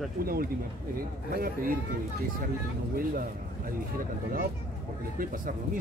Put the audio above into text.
Una última, ¿van a pedir que ese árbitro no vuelva a dirigir a Cantolao? Porque le puede pasar lo mismo.